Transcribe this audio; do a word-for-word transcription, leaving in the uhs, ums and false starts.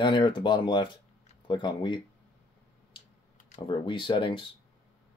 Down here at the bottom left, click on Wii. Over at Wii settings,